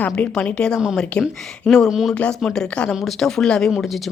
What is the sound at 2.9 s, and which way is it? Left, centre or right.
Speech, centre.